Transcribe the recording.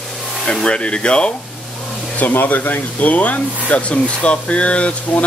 And ready to go. Some other things gluing. Got some stuff here that's going